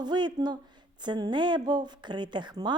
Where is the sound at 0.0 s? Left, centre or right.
Centre.